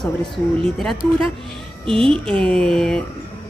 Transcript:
Sobre su literatura y